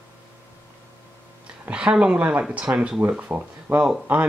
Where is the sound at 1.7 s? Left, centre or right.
Centre.